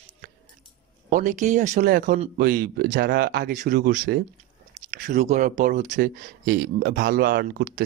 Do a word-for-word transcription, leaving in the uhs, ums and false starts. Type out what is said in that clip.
অনেকেই আসলে এখন ওই যারা আগে শুরু করছে, শুরু করার পর হচ্ছে এই ভালো আর্ন করতেছে।